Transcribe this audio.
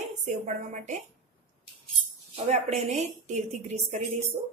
સેવ પાડવા માટે. હવે આપણે એને તેલથી ગ્રીસ કરી દઈશું.